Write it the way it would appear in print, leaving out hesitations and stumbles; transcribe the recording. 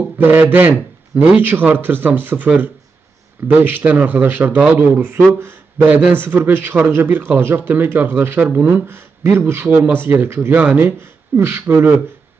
B'den neyi çıkartırsam 0,5'ten arkadaşlar, daha doğrusu B'den 0,5 çıkarınca 1 kalacak. Demek ki arkadaşlar bunun 1,5 olması gerekiyor. Yani 3 bölü